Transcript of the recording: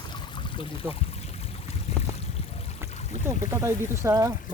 So dito. Dito, punta tayo dito sa